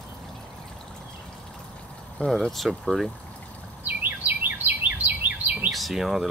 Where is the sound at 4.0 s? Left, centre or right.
Right.